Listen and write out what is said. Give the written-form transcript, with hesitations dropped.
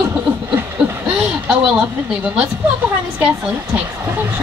Oh, well, love 'em and leave 'em. Let's pull up behind these gasoline tanks, because I'm sure.